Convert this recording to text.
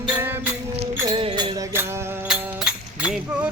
మిమ్ము వేడగా. నీకు.